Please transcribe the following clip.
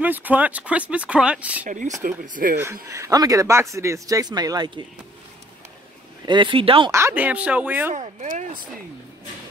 Christmas Crunch, Christmas Crunch. Hey, you stupid as hell. I'm gonna get a box of this. Jace may like it. And if he don't, I damn sure will. Nasty.